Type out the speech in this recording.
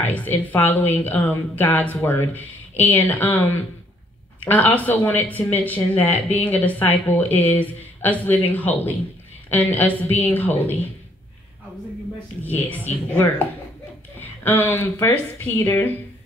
Christ and following God's word. And I also wanted to mention that being a disciple is us living holy and us being holy. I was in your message. Yes, you were. First Peter.